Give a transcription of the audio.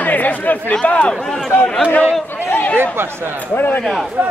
Es un flipado. ¿Qué pasa? Fuera de acá.